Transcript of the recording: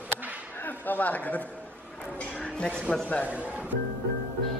Kapagod. Next class na agad.